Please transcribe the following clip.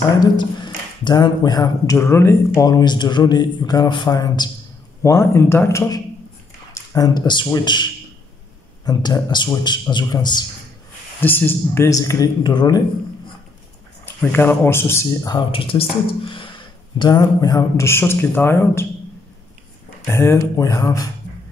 It. Then we have the relay. Always the relay, you're gonna find one inductor and a switch, as you can see. This is basically the relay. We can also see how to test it. Then we have the Schottky diode. Here we have